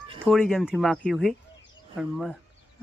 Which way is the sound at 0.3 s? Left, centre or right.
Centre.